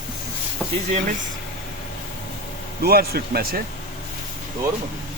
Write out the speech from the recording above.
Çiziğimiz duvar sürtmesi. Doğru mu?